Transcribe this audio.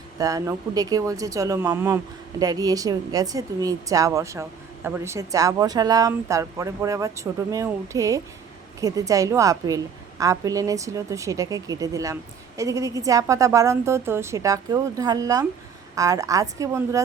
তা নকু ডেকে বলছে চলো মাম্মাম ড্যাডি এসে গেছে, তুমি চা বসাও। তারপরে এসে চা বসালাম। তারপরে পরে আবার ছোটো মেয়ে উঠে খেতে চাইলো আপেল, আপেল এনেছিল, তো সেটাকে কেটে দিলাম। এদিকে দেখি চা পাতা বাড়ন্ত, তো সেটাকেও ঢাললাম। আর আজকে বন্ধুরা।